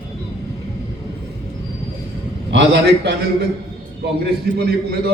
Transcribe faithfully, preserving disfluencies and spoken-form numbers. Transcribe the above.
आज अनेक पॅनल उभे, काँग्रेसची पण एक उमेदवार.